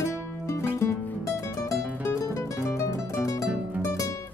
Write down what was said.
(no speech)